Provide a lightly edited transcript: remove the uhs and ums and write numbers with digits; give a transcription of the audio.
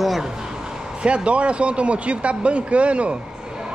Adoro. Você adora som automotivo, tá bancando.